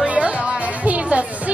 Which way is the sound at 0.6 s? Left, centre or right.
Right.